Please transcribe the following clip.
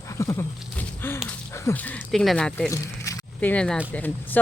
Tingnan natin. Tingnan natin. So,